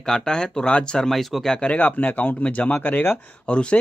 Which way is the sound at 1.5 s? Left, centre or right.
Left.